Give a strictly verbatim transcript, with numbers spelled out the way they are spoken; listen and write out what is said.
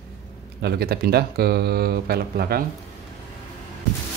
Lalu kita pindah ke pelek belakang.